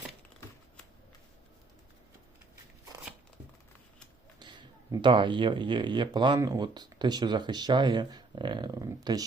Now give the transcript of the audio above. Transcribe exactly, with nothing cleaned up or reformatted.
Да, є, є, є план, от те, що захищає, е, те,